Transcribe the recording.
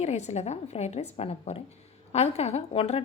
ரைஸில் தான் fried rice பண்ண போகிறேன். அதுக்காக 1.5.